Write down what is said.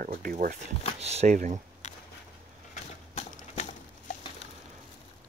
It would be worth saving.